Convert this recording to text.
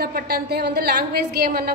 ಪಟ್ಟಂತೆ ಒಂದು ಲ್ಯಾಂಗ್ವೇಜ್ ಗೇಮನ್ನು.